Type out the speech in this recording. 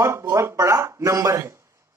बहुत बहुत बड़ा नंबर है।